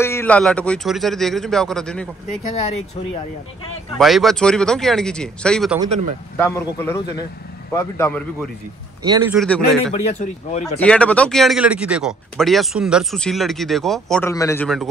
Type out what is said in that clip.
कोई लालाट कोई छोरी छारी देख रहे हो, ब्याह करा देने को। देखा यार एक छोरी आ रही है। भाई बात छोरी बताऊं क्या की जी, सही बताऊंगी तने मैं, डामर को कलर हो जने भाभी डामर भी गोरी जी। यहाँ की छोरी देखो। नहीं, बढ़िया छोरी। ये बताओ कि की लड़की देखो, बढ़िया सुंदर सुशील लड़की देखो, होटल मैनेजमेंट को।